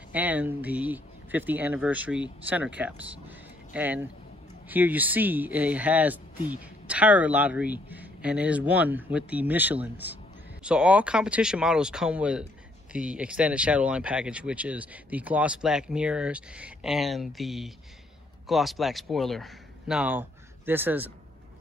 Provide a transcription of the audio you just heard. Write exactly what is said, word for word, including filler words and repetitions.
And the fiftieth anniversary center caps. And here you see it has the tire lottery, and it is won with the Michelins. So all competition models come with the extended Shadowline package, which is the gloss black mirrors and the gloss black spoiler. Now, this is